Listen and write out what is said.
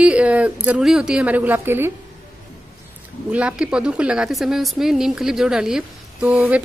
ज़रूरी होती है हमारे गुलाब के लिए। गुलाब के पौधों को लगाते समय उसमें नीम खलीफ जरूर डालिए। तो मेरे